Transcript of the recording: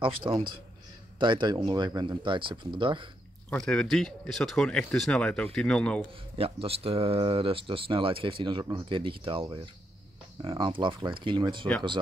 Afstand, tijd dat je onderweg bent en tijdstip van de dag. Wacht even, die, is dat gewoon echt de snelheid ook, die 00? Ja, dat is de snelheid geeft hij dan ook nog een keer digitaal weer. Aantal afgelegde kilometers, zoals ik al